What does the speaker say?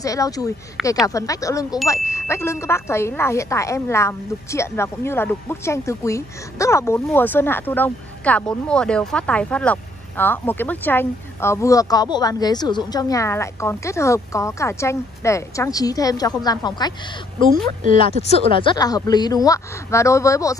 Dễ lau chùi, kể cả phần vách tựa lưng cũng vậy. Vách lưng các bác thấy là hiện tại em làm đục triện và cũng như là đục bức tranh tứ quý, tức là bốn mùa xuân hạ thu đông, cả bốn mùa đều phát tài phát lộc. Đó, một cái bức tranh vừa có bộ bàn ghế sử dụng trong nhà lại còn kết hợp có cả tranh để trang trí thêm cho không gian phòng khách. Đúng là thật sự là rất là hợp lý đúng không ạ? Và đối với bộ